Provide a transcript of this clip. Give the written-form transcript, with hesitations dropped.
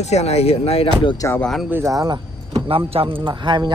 Xe này hiện nay đang được chào bán với giá là 525.